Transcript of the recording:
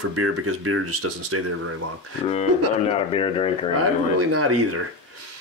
For beer, because beer just doesn't stay there very long. I'm not a beer drinker anyway. I'm really not either.